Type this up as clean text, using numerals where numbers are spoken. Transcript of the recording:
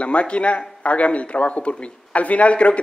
La máquina haga el trabajo por mí. Al final creo que